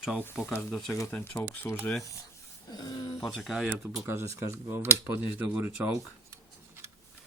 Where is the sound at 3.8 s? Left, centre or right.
Right.